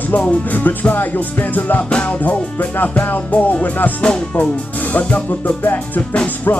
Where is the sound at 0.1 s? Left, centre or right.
Left.